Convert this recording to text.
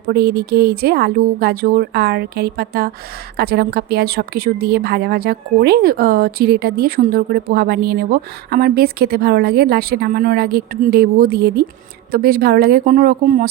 তারপরে এদিকে এই যে আলু, গাজর আর কারি পাতা, কাঁচা লঙ্কা, পেঁয়াজ সব কিছু দিয়ে ভাজা ভাজা করে চিড়েটা দিয়ে সুন্দর করে পোহা বানিয়ে নেব। আমার বেশ খেতে ভালো লাগে। লাস্টে নামানোর আগে একটু লেবুও দিয়ে দিই, তো বেশ ভালো লাগে। কোনো রকম।